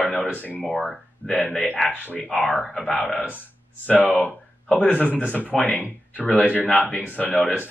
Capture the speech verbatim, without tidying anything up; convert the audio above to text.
Are noticing more than they actually are about us. So hopefully this isn't disappointing to realize you're not being so noticed.